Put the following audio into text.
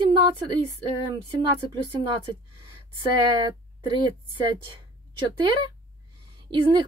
17 плюс 17 – це 34. Із них